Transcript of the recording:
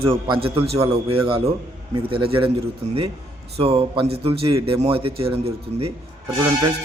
పంచతులసి వల్ల ఉపయోగాలు మీకు తెలియజేయడం జరుగుతుంది. సో పంచతులసి డెమో అయితే చేయడం జరుగుతుంది. ఇక్కడ చూడండి ఫ్రెండ్స్.